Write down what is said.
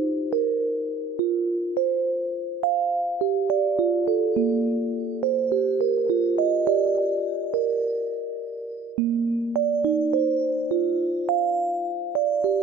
(no speech)